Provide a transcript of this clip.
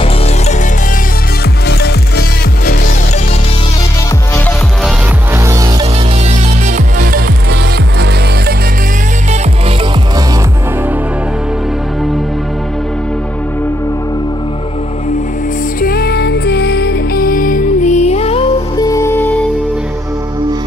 Stranded in the open.